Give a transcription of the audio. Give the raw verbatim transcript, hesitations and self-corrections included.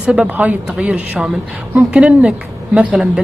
بسبب هاي التغيير الشامل. ممكن انك مثلا.